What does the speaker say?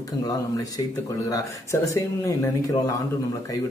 துக்கங்களால் நம்மளை சேர்த்துக் கொள்கிறார். சில செய்யணும்னு நினைக்கிறோம், ஆண்டு நம்மளை கைவிட்டு.